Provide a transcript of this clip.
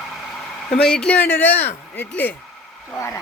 நம்ம இட்லி வேண்டாம், இட்லி. சோறா?